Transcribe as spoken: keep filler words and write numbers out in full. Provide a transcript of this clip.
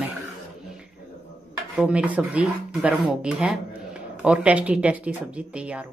तो मेरी सब्जी गर्म हो गई है और टेस्टी टेस्टी सब्जी तैयार हो।